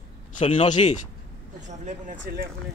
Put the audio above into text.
Σωληνώσεις. Που θα βλέπουν, έτσι ελέγχουνε.